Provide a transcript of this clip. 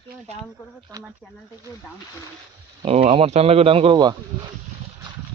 Down করবো, তোমার চ্যানেলটাকেও down করবো। ও, আমার চ্যানেলকে ডাউন করবা?